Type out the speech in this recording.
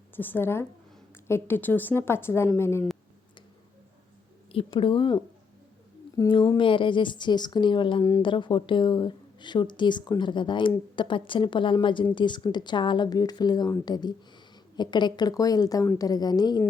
చూసారా, ఎటు చూసినా పచ్చదనమేనండి. ఇప్పుడు న్యూ మ్యారేజెస్ చేసుకునే వాళ్ళందరూ ఫోటో షూట్ తీసుకున్నారు కదా, ఇంత పచ్చని పొలాల మధ్యన తీసుకుంటే చాలా బ్యూటిఫుల్గా ఉంటుంది. ఎక్కడెక్కడికో వెళ్తూ ఉంటారు కానీ.